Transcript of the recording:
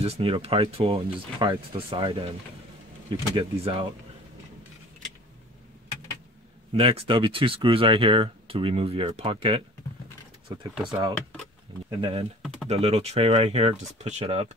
Just need a pry tool and just pry it to the side and you can get these out. Next, there'll be two screws right here to remove your pocket. So take this out, and then the little tray right here, just push it up.